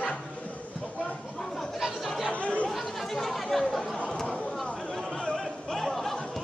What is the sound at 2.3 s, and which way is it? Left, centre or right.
Chatter, left.